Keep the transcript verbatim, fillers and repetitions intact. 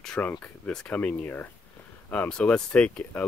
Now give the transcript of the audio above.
trunk this coming year. Um, so let's take a